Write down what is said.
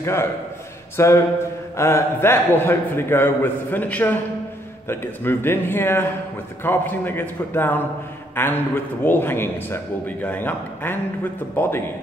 Go. So that will hopefully go with the furniture that gets moved in here, with the carpeting that gets put down, and with the wall hangings that will be going up, and with the body.